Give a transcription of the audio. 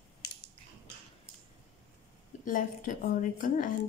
Left auricle and